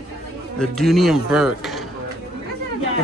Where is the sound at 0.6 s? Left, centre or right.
Centre.